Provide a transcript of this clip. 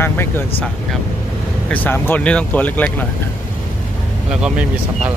ไม่เกิน3ครับ ไอ้3คนนี่ต้องตัวเล็กๆหน่อยนะ แล้วก็ไม่มีสัมภาระ